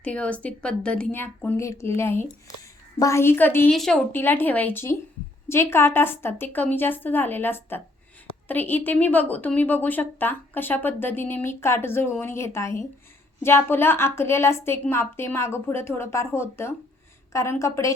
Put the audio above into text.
ते व्यवस्थित पद्धतीने आखून घेतलेले आहे. बाही कधीही शेवटीला ठेवायची. जे काठ असतात ते कमी जास्त झालेले असतात. तर इथे तुम्ही बघू शकता कशा पद्धतीने मी काठ जुळवून घेत आहे. जे आपलं आखलेलं असते एक माप, ते मागं पुढं थोडंफार होतं, कारण कपडे.